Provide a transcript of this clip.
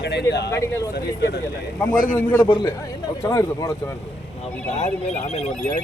ನಮ್ಮ ಗಾಡಿ ಹಿಂದ್ಗಡೆ ಬರಲಿ, ಅದು ಚೆನ್ನಾಗಿರ್ತದೆ, ನೋಡೋದು ಚೆನ್ನಾಗಿರ್ತದೆ. ನಾವು ಇದಾದ್ಮೇಲೆ ಆಮೇಲೆ ಒಂದು 2.